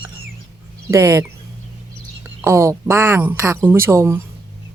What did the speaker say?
แดด ออกบ้างค่ะคุณผู้ชม